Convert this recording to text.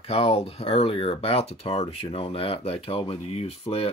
Called earlier about the tarnishing on that. They told me to use Flit.